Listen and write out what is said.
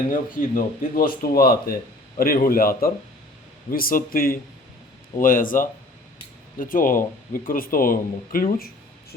Необхідно підлаштувати регулятор висоти леза. Для цього використовуємо ключ.